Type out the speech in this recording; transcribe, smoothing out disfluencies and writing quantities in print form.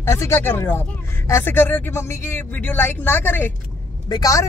ऐसे क्या कर रहे हो आप? ऐसे कर रहे हो कि मम्मी की वीडियो लाइक ना करे, बेकार।